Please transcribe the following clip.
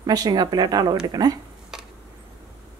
Measuring കപ്പിലായിട്ട് അളവെടുക്കണേ.